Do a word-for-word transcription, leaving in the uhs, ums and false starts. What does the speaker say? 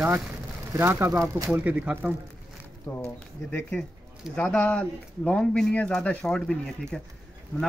फिराक अब आपको खोल के दिखाता हूँ। तो ये देखें, ये ज़्यादा लॉन्ग भी नहीं है, ज़्यादा शॉर्ट भी नहीं है, ठीक है।